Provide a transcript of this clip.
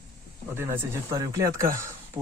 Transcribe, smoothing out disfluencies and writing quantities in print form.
11 гектарів клітка.